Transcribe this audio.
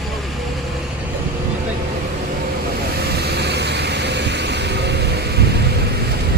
(no speech)